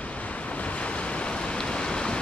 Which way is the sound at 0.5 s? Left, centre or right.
Left.